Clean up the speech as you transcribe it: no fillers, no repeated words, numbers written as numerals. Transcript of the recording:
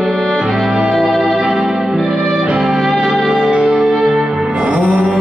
(no speech)